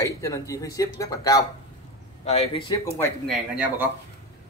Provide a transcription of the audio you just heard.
Cho nên chi phí ship rất là cao. Đây, phí ship cũng vài chục ngàn rồi nha bà con.